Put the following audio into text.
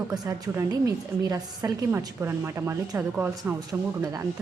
ఒకసారి చూడండి, మీరు అస్సలకి మర్చిపోరు అనమాట. మళ్ళీ చదువుకోవాల్సిన అవసరం కూడా ఉండదు, అంత.